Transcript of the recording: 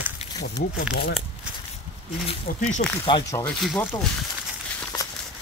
Odvukao dole i otišao si taj čovek i gotovo.